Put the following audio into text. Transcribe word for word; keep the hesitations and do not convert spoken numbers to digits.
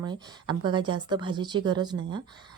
आमका काय जास्त भाजीची गरज नाही हा.